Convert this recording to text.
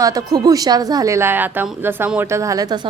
आता खूप हुशार झालेला आहे. आता जसा मोठा झाला तसा.